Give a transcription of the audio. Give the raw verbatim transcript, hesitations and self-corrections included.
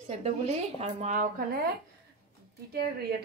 সেদ্ধ বুলি, আর মা ওখানে পিঠের ইয়েটা।